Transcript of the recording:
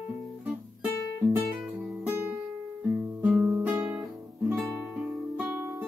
(no speech)